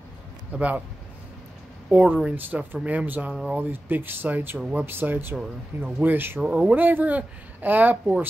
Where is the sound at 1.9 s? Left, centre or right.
Right.